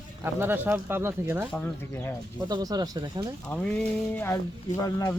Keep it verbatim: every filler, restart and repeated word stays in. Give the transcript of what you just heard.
আপনারা সব পাবনা থেকে না? পাবনা থেকে, হ্যাঁ। কত বছর আসছেন এখানে? আমি আজ এবার না।